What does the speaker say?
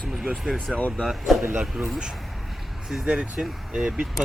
Gösterirse orada çadırlar kurulmuş. Sizler için bit.